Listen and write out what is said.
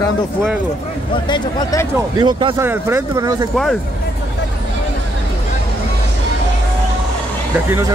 Dando fuego. ¿Cuál techo? ¿Cuál techo? Dijo casa de al frente, pero no sé cuál. De aquí no se